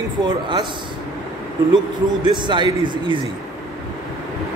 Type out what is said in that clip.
For us to look through this side is easy.